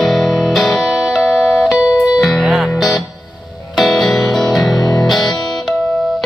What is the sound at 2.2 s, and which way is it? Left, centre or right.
Music, centre.